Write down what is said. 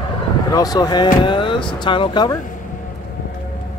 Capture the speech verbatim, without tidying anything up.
It also has a tonneau cover.